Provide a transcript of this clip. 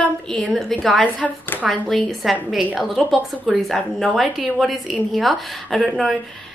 Jump in, the guys have kindly sent me a little box of goodies. I have no idea what is in here. I don't know.